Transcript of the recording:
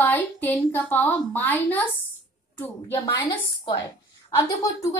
By 10 का power -2 या minus square. अब देखो 2 का।